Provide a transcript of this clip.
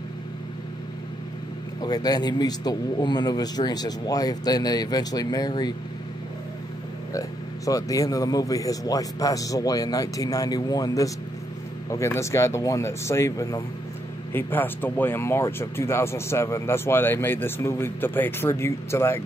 Okay, then he meets the woman of his dreams, his wife. Then they eventually marry. So at the end of the movie, his wife passes away in 1991. This guy, the one that's saving him, he passed away in March of 2007. That's why they made this movie, to pay tribute to that.